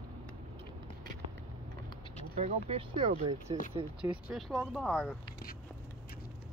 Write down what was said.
Vou pegar o peixe seu, daí. Você tira esse peixe logo da água.